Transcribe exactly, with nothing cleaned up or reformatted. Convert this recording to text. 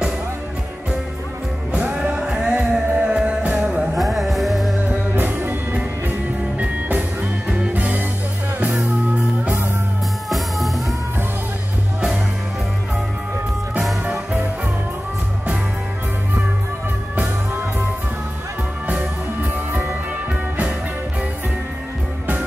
that I ever had.